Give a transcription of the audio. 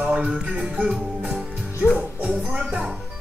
Looking cool. You go over and back.